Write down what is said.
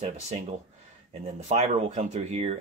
of a single. And then the fiber will come through here.